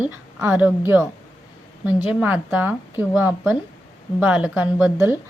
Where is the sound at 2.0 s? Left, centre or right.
Centre.